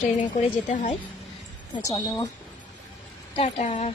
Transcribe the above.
ট্রেনে করে যেতে হয়। তো চলো, টাটা।